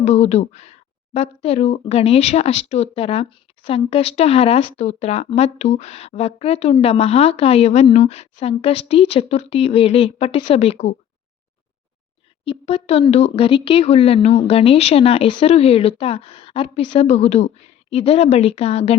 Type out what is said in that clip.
ಬಹುದು. ಭಕ್ತರು ಗಣೇಶ ಅಷ್ಟೋತ್ತರ, ಸಂಕಷ್ಟಹರ ಸ್ತೋತ್ರ ಮತ್ತು ವಕ್ರತುಂಡ ಮಹಾಕಾಯವನ್ನು ಸಂಕಷ್ಟಿ ಚತುರ್ಥಿ ವೇಳೆ ಪಠಿಸಬೇಕು. 21 ಗರಿಕೆ ಹುಲ್ಲನ್ನು ಗಣೇಶನ ಹೆಸರು ಹೇಳುತ್ತಾ ಅರ್ಪಿಸಬಹುದು. ಇದರ ಬಳಿಕ.